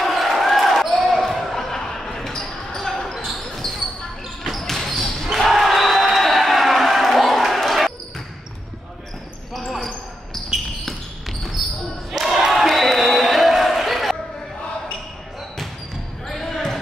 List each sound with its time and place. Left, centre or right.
0.0 s basketball bounce: centre
9.5 s basketball bounce: centre
12.1 s crowd: centre
16.3 s basketball bounce: centre